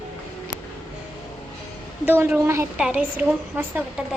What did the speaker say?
दोन रूम आहेत, terrace room मस्त वाटत.